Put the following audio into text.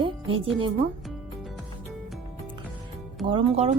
ভেজে নেব। গরম গরম।